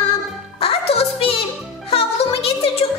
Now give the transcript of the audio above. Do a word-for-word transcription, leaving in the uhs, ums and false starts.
Aa Tospim, havlumu getir, çok